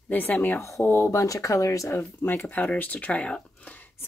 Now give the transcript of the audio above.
They sent me a whole bunch of colors of mica powders to try out.